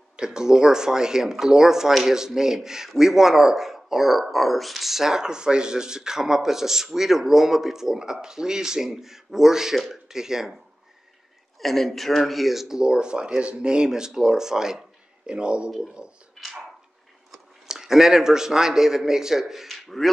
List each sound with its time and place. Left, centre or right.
0.2 s speech: centre
11.6 s speech: centre
17.3 s speech: centre